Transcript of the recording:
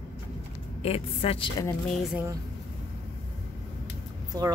It's such an amazing floral.